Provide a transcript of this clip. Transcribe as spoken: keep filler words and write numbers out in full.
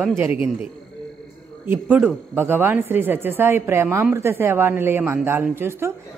జరిగింది. ఇప్పుడు భగవాన్ శ్రీ సత్యసాయి ప్రేమామృత సేవా నిలయం అందాలను చూస్తూ.